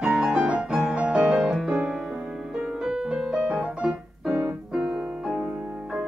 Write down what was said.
(no speech)